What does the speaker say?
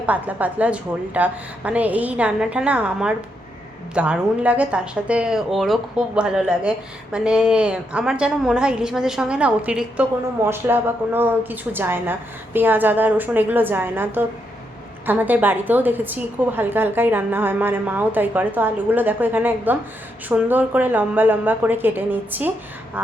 পাতলা পাতলা ঝোলটা, মানে এই রান্নাটা না আমার দারুণ লাগে, তার সাথে ওরও খুব ভালো লাগে। মানে আমার যেন মনে হয় ইলিশ মাছের সঙ্গে না অতিরিক্ত কোনো মশলা বা কোনো কিছু যায় না, পেঁয়াজ আদা রসুন এগুলো যায় না। তো আমাদের বাড়িতেও দেখেছি খুব হালকা হালকাই রান্না হয়, মানে মাও তাই করে। তো আলুগুলো দেখো এখানে একদম সুন্দর করে লম্বা লম্বা করে কেটে নিচ্ছি।